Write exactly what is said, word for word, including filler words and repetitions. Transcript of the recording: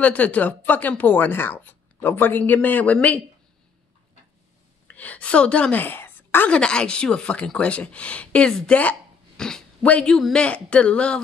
To, to a fucking porn house. Don't fucking get mad with me. So, dumbass, I'm gonna ask you a fucking question. Is that where you met the love?